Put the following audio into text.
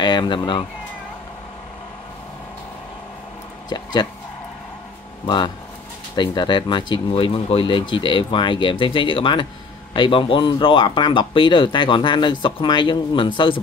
អែមតែម្ដងចាក់ចិត្តបាទទិញតែ Red Magic មួយមកអង្គុយលេង GTA 5 game ផ្សេងៗទៀតក៏បានដែរហើយបងប្អូនរកអា5 12ទៅតែគ្រាន់ថានៅស្រុកខ្មែរយើងមិនសូវ។